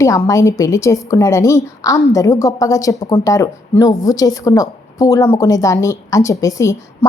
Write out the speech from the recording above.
అమ్మాయిని పెళ్లి చేసుకున్నాడని అందరూ గొప్పగా చెప్పుకుంటారు. నువ్వు చేసుకున్నావు పూలు అమ్ముకునేదాన్ని అని చెప్పేసి.